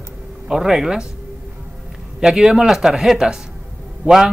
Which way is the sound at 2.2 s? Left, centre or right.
Centre.